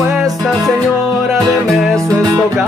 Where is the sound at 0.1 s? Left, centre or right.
Centre.